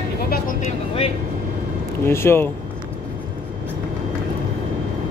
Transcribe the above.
Ibaba konti yung gangway. Yun siya.